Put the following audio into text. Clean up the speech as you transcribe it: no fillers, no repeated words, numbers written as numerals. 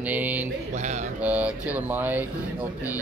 Nane, Wow. Killer Mike, LP.